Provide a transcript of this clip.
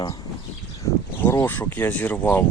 Горошок я зірвав.